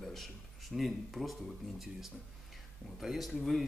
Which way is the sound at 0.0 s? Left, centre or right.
Centre.